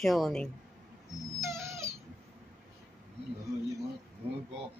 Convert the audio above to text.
Killing him. You want to go.